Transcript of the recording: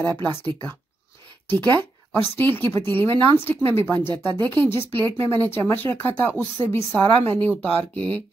है प्लास्टिक का, ठीक है। और स्टील की पतीली में, नॉन स्टिक में भी बन जाता है। देखें जिस प्लेट में मैंने चम्मच रखा था उससे भी सारा मैंने उतार के।